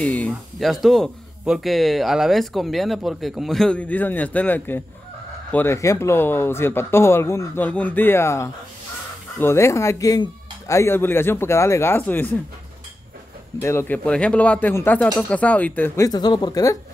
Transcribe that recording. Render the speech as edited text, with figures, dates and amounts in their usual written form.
Y ya estuvo, porque a la vez conviene, porque como dice doña Estela, que por ejemplo, si el patojo algún día lo dejan aquí, hay obligación porque darle gasto, dice. De lo que, por ejemplo, va, te juntaste, va, estás casado y te fuiste solo por querer.